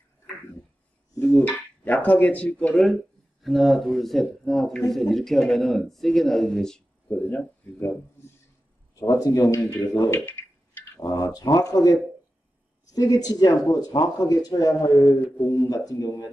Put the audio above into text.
그리고 약하게 칠 거를 하나, 둘, 셋, 하나, 둘, 셋 이렇게 하면은 세게 나가기가 쉽거든요. 그러니까 저 같은 경우는 그래서 정확하게 세게 치지 않고 정확하게 쳐야 할 공 같은 경우에는.